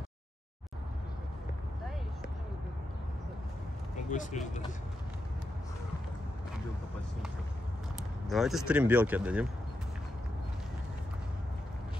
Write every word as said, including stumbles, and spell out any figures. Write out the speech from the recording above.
Могу и слюни дать. Белка под семьдесят. Давайте стрим белки отдадим.